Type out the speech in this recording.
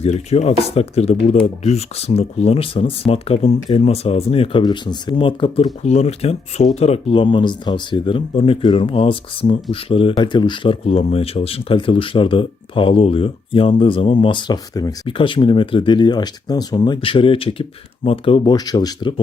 Gerekiyor. Aksi takdirde burada düz kısımda kullanırsanız matkapın elmas ağzını yakabilirsiniz. Bu matkapları kullanırken soğutarak kullanmanızı tavsiye ederim. Örnek veriyorum, ağız kısmı uçları kaliteli uçlar kullanmaya çalışın. Kaliteli uçlar da pahalı oluyor. Yandığı zaman masraf demek. Birkaç milimetre deliği açtıktan sonra dışarıya çekip matkabı boş çalıştırıp